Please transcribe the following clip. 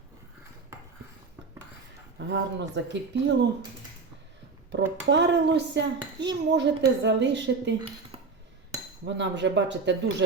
Гарно закипіло, пропарилося і можете залишити. Вона вже, бачите, дуже